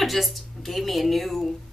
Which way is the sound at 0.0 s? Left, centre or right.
Centre.